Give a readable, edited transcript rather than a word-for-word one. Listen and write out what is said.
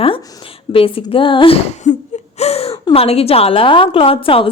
బేసిక్గా మనకి చాలా క్లాత్స్.